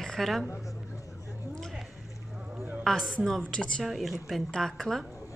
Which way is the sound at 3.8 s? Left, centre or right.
Centre.